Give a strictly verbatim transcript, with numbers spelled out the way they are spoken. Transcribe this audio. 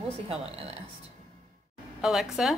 We'll see how long I last. Alexa,